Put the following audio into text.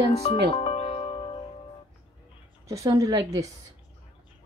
Condensed milk. Just only like this.